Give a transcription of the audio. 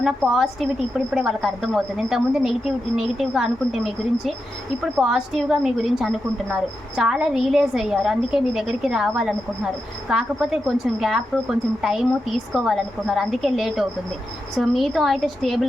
ఉన్న పాజిటివిటీ ఇప్పుడిప్పుడే వాళ్ళకి అర్థమవుతుంది. ఇంతకుముందు నెగిటివ్గా అనుకుంటే మీ గురించి, ఇప్పుడు పాజిటివ్గా మీ గురించి అనుకుంటున్నారు. చాలా రియలైజ్ అయ్యారు, అందుకే మీ దగ్గరికి రావాలనుకుంటున్నారు. కాకపోతే కొంచెం గ్యాప్, కొంచెం టైము తీసుకోవాలనుకుంటున్నారు, అందుకే లేట్ అవుతుంది. సో మీతో అయితే స్టేబుల్.